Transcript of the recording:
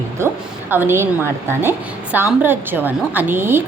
ಅವನೇನು ಮಾಡ್ತಾನೆ? ಸಾಮ್ರಾಜ್ಯವನ್ನು ಅನೇಕ.